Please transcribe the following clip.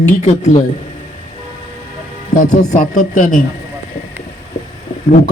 अंगी घेतलंय त्याचं सातत्याने. लोक.